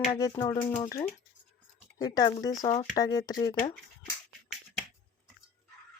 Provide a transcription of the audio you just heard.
ಏನಾಗೈತೆ ನೋಡು ನೋಡ್ರಿ, ಹಿಟ್ಟು ಅಗದಿ ಸಾಫ್ಟ್ ಆಗೈತ್ರಿ ಈಗ.